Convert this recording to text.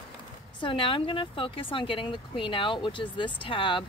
So now I'm going to focus on getting the queen out, which is this tab.